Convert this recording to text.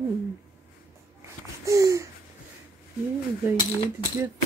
Yeah, I did. Did you have